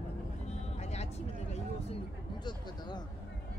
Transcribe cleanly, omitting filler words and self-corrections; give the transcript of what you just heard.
아니 아침에 내가 이 옷을 입고 물 줬거든.